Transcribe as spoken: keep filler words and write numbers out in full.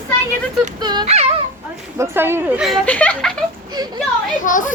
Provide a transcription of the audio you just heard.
doksan yedi tuttu. doksan yedi. Ya.